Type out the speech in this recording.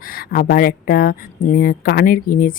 আবার একটা কানের কিনেছি।